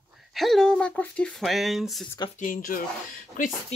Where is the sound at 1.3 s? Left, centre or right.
Centre.